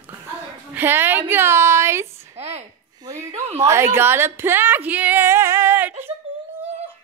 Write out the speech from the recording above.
Hey guys! Hey, what are you doing, Mario? I got a package! It's a ball.